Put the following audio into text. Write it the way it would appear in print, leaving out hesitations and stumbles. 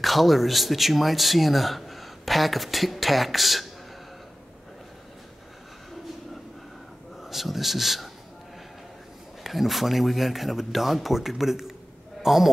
Colors that you might see in a pack of Tic Tacs. So this is kind of funny. We got kind of a dog portrait, but it almost